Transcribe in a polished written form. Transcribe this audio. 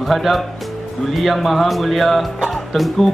Menghadap Duli Yang Maha Mulia Tengku.